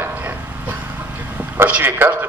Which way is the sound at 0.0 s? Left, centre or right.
Right.